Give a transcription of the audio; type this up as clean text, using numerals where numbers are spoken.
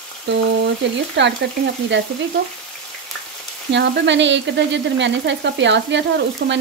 तो चलिए स्टार्ट करते हैं अपनी रेसिपी को। यहाँ पे मैंने एक दर्जे दरमियाने साइज़ का प्याज लिया था और उसको मैंने।